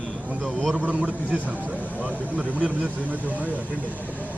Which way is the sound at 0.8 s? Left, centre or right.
Right.